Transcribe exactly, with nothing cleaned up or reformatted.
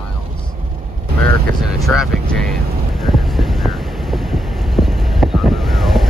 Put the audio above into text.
Miles. America's in a traffic jam. They're just sitting there, not moving at all.